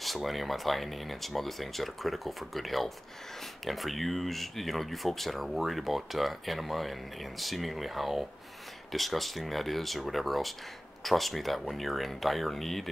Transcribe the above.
Selenomethionine and some other things that are critical for good health. And for you, you know, you folks that are worried about enema and seemingly how disgusting that is or whatever else, trust me that when you're in dire need